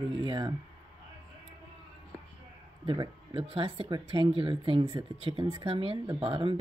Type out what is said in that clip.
The plastic rectangular things that the chickens come in, the bottom